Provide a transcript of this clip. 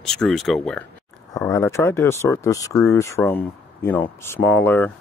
screws go where. All right, I tried to sort the screws from, you know, smaller